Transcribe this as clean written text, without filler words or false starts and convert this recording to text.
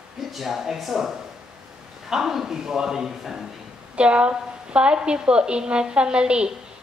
Good job, excellent. How many people are there in your family? There are 5 people in my family.